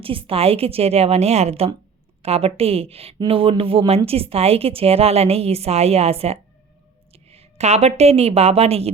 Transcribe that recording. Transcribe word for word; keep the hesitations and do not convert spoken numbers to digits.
మంచి స్థాయికి చేరావని అర్థం. కాబట్టి నువ్వు నువ్వు మంచి స్థాయికి చేరాలని ఈ సాయి ఆశ. కాబట్టే నీ బాబాని.